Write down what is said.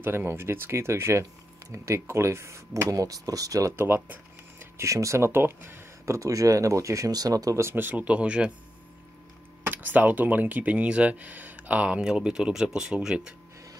Tady mám vždycky, takže kdykoliv budu moct prostě letovat. Těším se na to, protože, nebo těším se na to ve smyslu toho, že stálo to malinký peníze a mělo by to dobře posloužit.